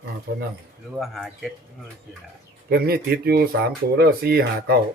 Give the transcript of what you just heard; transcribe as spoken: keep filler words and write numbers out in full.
อ่าเท่านั้น หรือว่าหาเจ็ดมันสิล่ะ เพิ่นมีติดอยู่สามตัวเด้อสี่ห้าเก้า